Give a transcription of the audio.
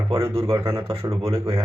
তারপরে দুর্ঘটনা তো আসলে বলে কয়ে।